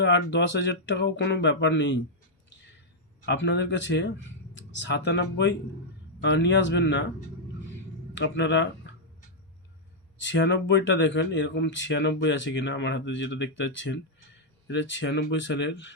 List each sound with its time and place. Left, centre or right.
0.0 s speech: left
3.2 s speech: left
8.1 s speech: left
10.2 s speech: left